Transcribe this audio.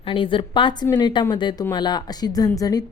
आणि जर 5 मिनिटामध्ये तुम्हाला अशी झणझणीत